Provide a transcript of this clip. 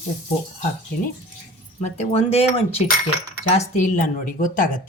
ಉಪ್ಪು ಹಾಕ್ತೀನಿ. ಮತ್ತು ಒಂದೇ ಒಂದು ಚಿಟಿಕೆ, ಜಾಸ್ತಿ ಇಲ್ಲ ನೋಡಿ, ಗೊತ್ತಾಗತ್ತೆ.